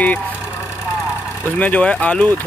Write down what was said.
उसमें जो है आलू।